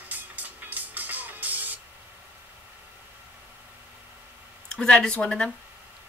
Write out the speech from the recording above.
Was that just one of them?